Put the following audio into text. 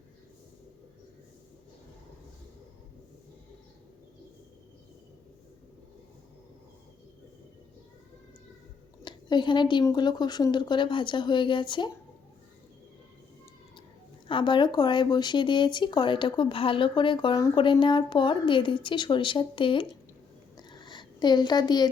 তো এখানে ডিমগুলো খুব সুন্দর করে ভাজা হয়ে গেছে। আবারও কড়াই বসিয়ে দিয়েছি। কড়াইটা খুব ভালো করে গরম করে নেওয়ার পর দিয়ে দিচ্ছি সরিষার তেল। তেলটা দিয়ে